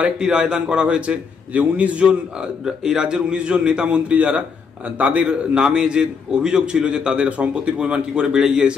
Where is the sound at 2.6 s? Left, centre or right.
Centre.